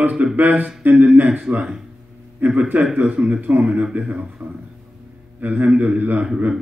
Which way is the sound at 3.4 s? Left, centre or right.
Right.